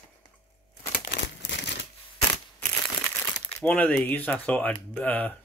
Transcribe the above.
One of these I thought I'd